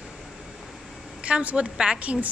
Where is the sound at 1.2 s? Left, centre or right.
Right.